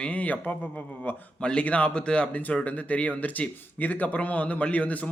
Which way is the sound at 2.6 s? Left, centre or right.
Left.